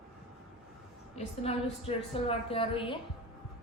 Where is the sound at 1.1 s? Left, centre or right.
Centre.